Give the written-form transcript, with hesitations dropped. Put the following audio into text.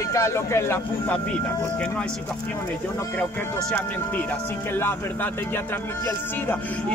Lo que es la puta vida, porque no hay situaciones, yo no creo que esto sea mentira. Así que la verdad te voy a transmitir el SIDA. Y